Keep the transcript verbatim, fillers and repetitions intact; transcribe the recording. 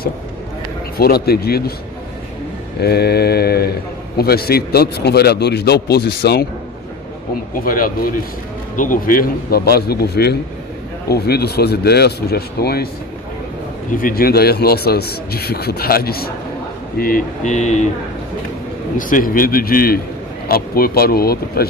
Foram atendidos. É, conversei tanto com vereadores da oposição como com vereadores do governo, da base do governo, ouvindo suas ideias, sugestões, dividindo aí as nossas dificuldades e, e nos servindo de apoio para o outro para